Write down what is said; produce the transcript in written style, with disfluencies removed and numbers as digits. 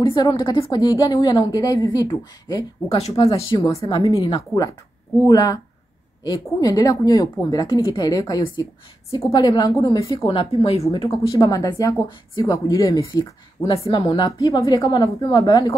Ulize Roho Mtakatifu kwa ajili gani huyu anaongelea hivi vitu, ukashupaza shingo unasema mimi ninakula tu. Kula. Kunywa, endelea kunywa hiyo pombe, lakini kitaeleweka hiyo siku. Siku pale mlangoni umefika unapimwa hivi, umetoka kushiba mandazi yako, siku ya kujiliwa imefika. Unasimama unapima vile kama unavyopima barabarani.